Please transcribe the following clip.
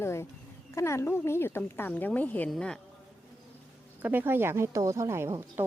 เลย ขนาดลูกนี้อยู่ต่ำๆยังไม่เห็นน่ะ ก็ไม่ค่อยอยากให้โตเท่าไหร่เพราะโต